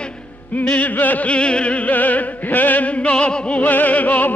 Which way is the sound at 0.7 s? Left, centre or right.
Left.